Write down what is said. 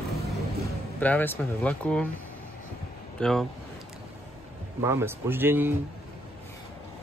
Právě jsme ve vlaku, jo, máme zpoždění.